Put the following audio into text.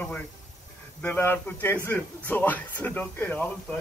Away. Then I have to chase him. So I said, okay, I will try.